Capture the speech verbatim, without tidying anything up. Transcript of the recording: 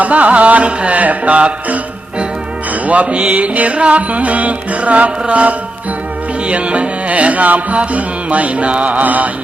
บานแทบตัก ว่าพี่นี่รัก รักรัก เพียงแม่งามพักไม่นาย